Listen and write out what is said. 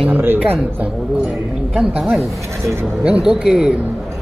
Me encanta, boludo. Me encanta mal. Sí. Le da un toque.